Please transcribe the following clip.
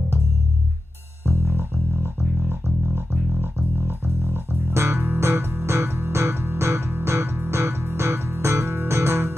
(no speech)